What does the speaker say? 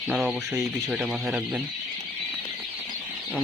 আপনারা অবশ্যই এই বিষয়টা মাথায় রাখবেন। এবং